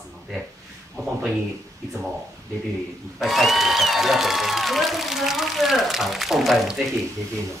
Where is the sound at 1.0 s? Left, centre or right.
Right.